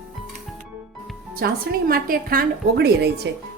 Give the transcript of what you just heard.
ચાસણી માટે ખાંડ ઓગળી રહી છે.